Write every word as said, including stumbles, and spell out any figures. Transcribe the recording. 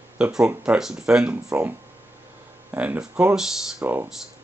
the appropriate parts to defend them from. And of course,